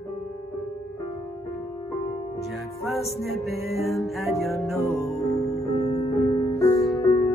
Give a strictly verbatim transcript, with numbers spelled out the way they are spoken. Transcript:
Jack Frost nipping at your nose.